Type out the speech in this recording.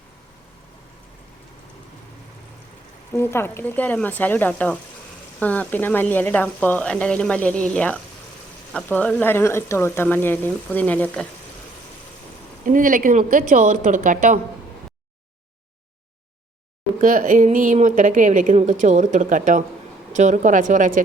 തിളക്കിൽ ഗരം മസാല ഇടാം കേട്ടോ. പിന്നെ മല്ലിയില ഇടാം. ഇപ്പോൾ എന്റെ കയ്യിൽ മല്ലിയില ഇല്ല, അപ്പോൾ എല്ലാവരും ഇട്ടോളൂ കേട്ടോ മല്ലിയിലയും പുതിനയിലയൊക്കെ. ഇനി ഇതിലേക്ക് നമുക്ക് ചോറ് കൊടുക്കാം കേട്ടോ. നമുക്ക് ഇനി ഈ മുട്ടയുടെ ഗ്രേവിലേക്ക് നമുക്ക് ചോറ് ഇട്ട് കൊടുക്കാം കേട്ടോ. ചോറ് കുറേശ്ശെ കുറേശ്ശെ.